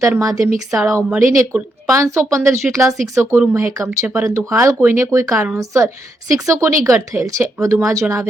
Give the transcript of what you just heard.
માધ્યમિક શાળાઓ મળીને કુલ 515 જેટલા શિક્ષકોનું મહેકમ છે, પરંતુ હાલ કોઈને કોઈ કારણોસર શિક્ષકોની ઘટ થયેલ છે. વધુમાં જણાવ્યા.